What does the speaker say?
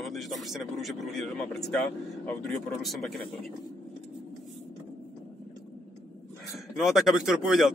Dohodli, že tam prostě nebudu, že budu hlídat doma prcka a u druhého porodu jsem taky nebyl. Že? No a tak, abych to dopověděl.